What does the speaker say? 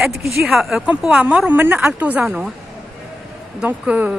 هذيك الجهة كومبو أمور ومنا التوزانو. Donc.